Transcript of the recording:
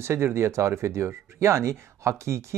Diye tarif ediyor. Yani hakiki.